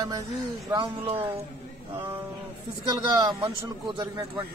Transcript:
డ్యామేజీ గ్రామంలో ఫిజికల్ గా మనుషులకు జరిగినటువంటి.